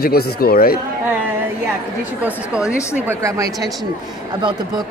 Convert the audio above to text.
Goes to School, right? Yeah, Khadija Goes to School. Initially, what grabbed my attention about the book